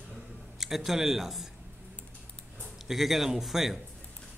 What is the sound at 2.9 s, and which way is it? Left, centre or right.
Speech, centre.